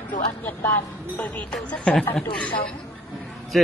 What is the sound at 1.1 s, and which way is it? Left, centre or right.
Speech, centre.